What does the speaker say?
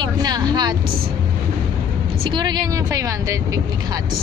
Na huts. Siguro ganyan 500 picnic huts.